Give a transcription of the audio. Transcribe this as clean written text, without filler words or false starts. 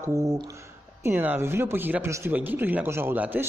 Είναι ένα βιβλίο που έχει γράψει ο Stephen King το